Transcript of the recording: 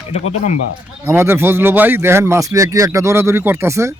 এটা কত নাম্বার? আমাদের ফজলু ভাই দেখেন মাছ নিয়ে কি একটা দৌড়াদৌড়ি করতেছে।